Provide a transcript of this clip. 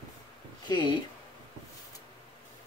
Key.